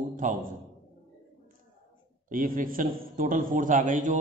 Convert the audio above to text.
2000। तो ये friction total force आ गई जो।